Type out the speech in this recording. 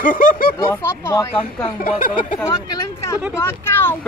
Buah kangkang, buah kelengkang. Buah kelengkang, buah kau.